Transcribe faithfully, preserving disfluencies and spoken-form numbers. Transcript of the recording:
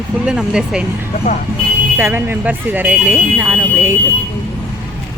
Full ನಮ್ಮದೇ ಸೈನ್ಯ. Seven members ಇದ್ದಾರೆ ಇಲ್ಲಿ, ನಾನೊಬ್ಳು ಏಯ್ಟ್.